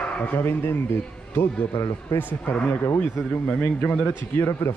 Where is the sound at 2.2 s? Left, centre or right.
Left.